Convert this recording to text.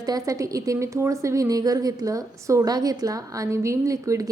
त्यासाठी इथे मी थोडंसं व्हिनेगर घेतलं, सोडा घेतला आणि विम लिक्विड.